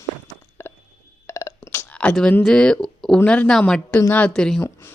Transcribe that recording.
அது வந்து உணர்ந்தால் மட்டும்தான் அது தெரியும்.